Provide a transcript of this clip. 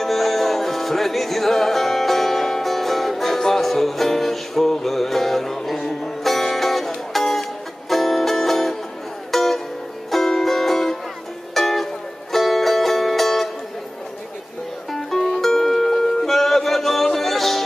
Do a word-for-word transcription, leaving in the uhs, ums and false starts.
Είναι φρενίτιδα και πάθος φοβερό. Με βελόνες.